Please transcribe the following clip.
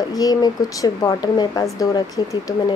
ये मैं कुछ बॉटल मेरे पास दो रखी थी तो मैंने।